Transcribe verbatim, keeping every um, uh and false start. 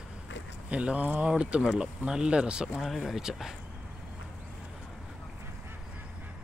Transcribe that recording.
എല്ലായിടത്തും വെള്ളം. നല്ല രസമായ കാഴ്ച.